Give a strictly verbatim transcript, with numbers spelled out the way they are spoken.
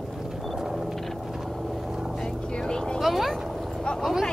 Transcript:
Thank you. One more? Oh, One more?